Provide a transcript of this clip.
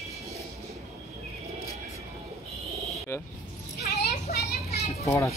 পড়া।